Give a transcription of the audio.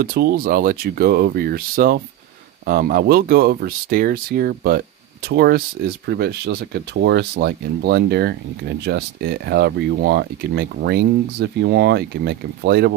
The tools I'll let you go over yourself. I will go over stairs here, but torus is pretty much just like a torus like in Blender. You can adjust it however you want. You can make rings if you want. You can make inflatable.